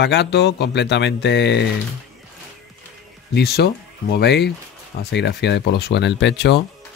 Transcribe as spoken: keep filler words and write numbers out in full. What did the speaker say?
Pacato, completamente liso, como veis, la serigrafía de Polosúa en el pecho.